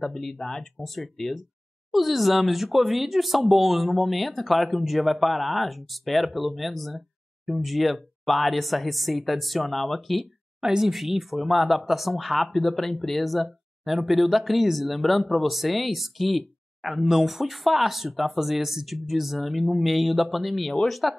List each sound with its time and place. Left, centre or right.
0.0 s speech: centre